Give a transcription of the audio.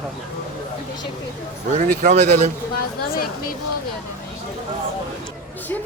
Teşekkür ederim. Buyurun ikram edelim. Bazlama ekmeği bu oluyor demek. Şimdi.